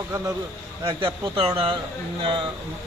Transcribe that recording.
ঠকানোর একটা প্রতারণা।